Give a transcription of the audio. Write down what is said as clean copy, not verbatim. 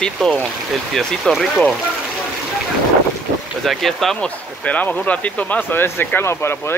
El piecito rico. Pues aquí estamos, esperamos un ratito más a ver si se calma para poder.